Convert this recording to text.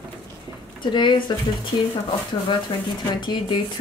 Today is the 15th of October 2020, day 2